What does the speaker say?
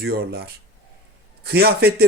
Kıyafetleri.